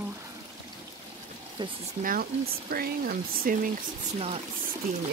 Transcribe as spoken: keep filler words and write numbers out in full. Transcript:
This is mountain spring. I'm assuming it's not steaming.